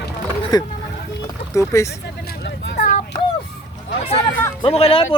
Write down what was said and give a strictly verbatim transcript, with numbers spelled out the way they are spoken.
Two piece. Tapos! Ma'am, okay lang.